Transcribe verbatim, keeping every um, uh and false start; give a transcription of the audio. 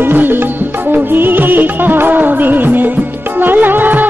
ඔහේ පාවෙන වලා.